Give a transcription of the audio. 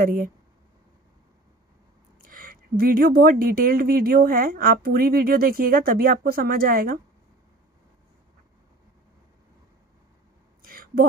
करिए। वीडियो बहुत detailed video है, आप पूरी वीडियो देखिएगा तभी आपको समझ आएगा।